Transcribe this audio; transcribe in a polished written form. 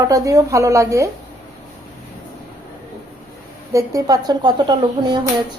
ওটা দিয়েও ভালো লাগে। দেখতেই পাচ্ছেন কতটা লোভনীয় হয়েছে।